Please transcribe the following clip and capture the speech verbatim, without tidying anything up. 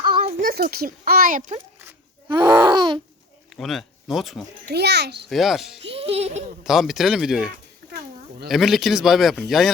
Ağzına sokayım. A yapın. O ne? Nohut mu? Hıyar. Hıyar. Tamam, bitirelim videoyu. Tamam. Emir'le ikiniz bay bay yapın. Yan yana.